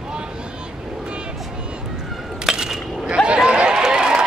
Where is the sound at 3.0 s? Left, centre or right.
Right.